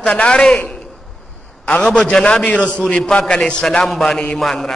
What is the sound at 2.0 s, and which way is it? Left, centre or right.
Speech, centre.